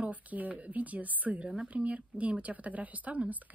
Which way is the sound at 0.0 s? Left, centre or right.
Right.